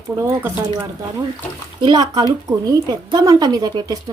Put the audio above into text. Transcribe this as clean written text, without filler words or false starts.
ఎప్పుడో ఒకసారి వాడతాను. ఇలా కలుపుకొని పెద్ద మంట మీద పెట్టేస్తున్నాను.